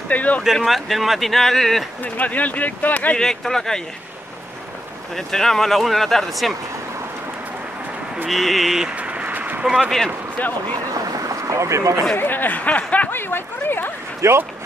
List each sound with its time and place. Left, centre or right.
0.1 s speech: left
0.7 s speech: centre
2.0 s speech: left
3.2 s speech: centre
5.1 s speech: centre
8.3 s speech: centre
8.8 s a sound: right
9.8 s speech: centre
10.4 s speech: left
11.1 s a sound: right
12.2 s speech: left
13.1 s speech: left
14.2 s speech: right